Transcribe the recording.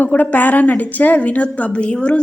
கூட பேரா நடித்த வினோத் பாபு இவரும்.